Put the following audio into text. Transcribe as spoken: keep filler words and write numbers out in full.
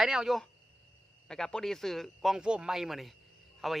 แนวอยู่ นะครับพอดีซื้อกองโฟมใหม่มานี่เอาไว้